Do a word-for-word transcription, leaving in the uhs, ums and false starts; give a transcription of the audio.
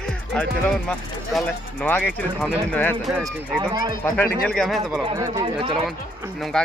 ᱟᱨ ᱪᱚᱞᱚ ᱵᱚᱱ ᱢᱟ ᱛᱟᱦᱚᱞᱮ ᱱᱚᱣᱟ ᱜᱮ ᱮᱠᱪᱩᱭᱮᱞᱤ ᱛᱷᱟᱢᱵᱱᱮᱞ ᱤᱧ ᱫᱚ ᱦᱮᱸ ᱥᱮ ᱮᱠᱫᱚᱢ ᱯᱟᱨᱯᱷᱮᱠᱴ ᱧᱮᱞ ᱜᱮᱭᱟᱢ ᱦᱮᱸ ᱥᱮ ᱵᱚᱞᱚ᱾ ᱪᱚᱞᱚ ᱵᱚᱱ ᱱᱚᱝᱠᱟ।